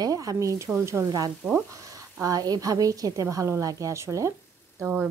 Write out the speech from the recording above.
আমি ঝোল ঝোল রাখবো, এভাবেই খেতে ভালো লাগে আসলে। তো।